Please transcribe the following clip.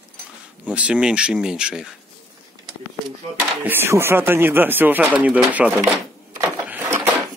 Но все меньше и меньше их. И все ушатани, да, все ушатани, да ушатани.